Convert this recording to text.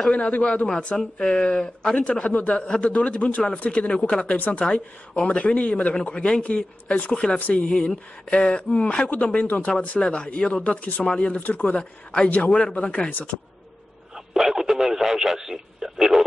Madaxweyne, adigoo aada u mahadsan, arrintan waxaad moodaa hadda dowladda Puntland laftirkeeda inay ku kala qaybsan tahay oo madaxweynihii iyo madaxweyne ku-xigeenkii ay isku khilaafsan yihiin. Maxay ku dambayn doontaa baad is leedahay, iyadoo dadkii Soomaaliyeed laftirkooda ay jahwareer badan ka haysato? Waxay ku dambaynaysaa hawshaasi haddii la.